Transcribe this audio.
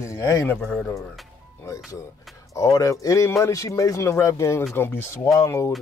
I ain't never heard of her. Like, so all that, any money she made from the rap game is gonna be swallowed.